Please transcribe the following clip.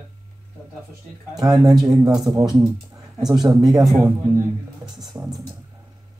Da versteht keiner. Kein Mensch irgendwas, da brauchst du ein, was soll ich sagen, Megafon. Megafon, ja, genau. Das ist Wahnsinn. Ja.